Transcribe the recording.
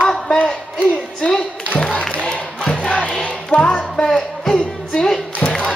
完美一击，完美一击。